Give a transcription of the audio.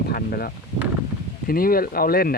พันไปแล้ว ทีนี้เราเล่นเนี่ย